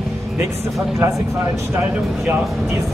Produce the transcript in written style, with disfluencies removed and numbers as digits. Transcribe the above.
Nächste Klassikveranstaltung, ja, dieses